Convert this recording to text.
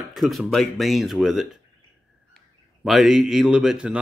Cook some baked beans with it. Might eat a little bit tonight.